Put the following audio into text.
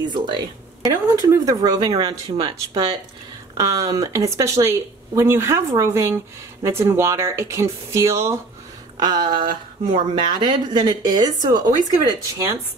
Easily. I don't want to move the roving around too much, but, and especially when you have roving and it's in water, it can feel more matted than it is, so always give it a chance.